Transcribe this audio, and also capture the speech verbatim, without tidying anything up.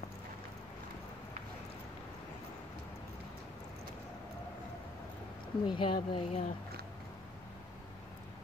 We have a uh,